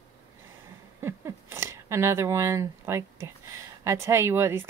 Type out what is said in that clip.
Another one, like I tell you what, these